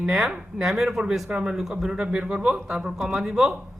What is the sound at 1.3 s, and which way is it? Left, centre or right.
A woman's voice, centre.